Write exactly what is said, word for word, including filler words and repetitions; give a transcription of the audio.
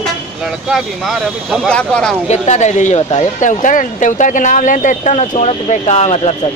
लड़का बीमार है अभी। हम क्या कर रहा हूँ? कितना दे दीजिए बताइए। अब ते उतर ते उतर के नाम लें तो इतना न छोड़ो तो फिर का मतलब सर।